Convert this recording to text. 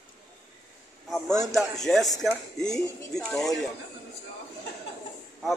Amanda, Jéssica e Vitória.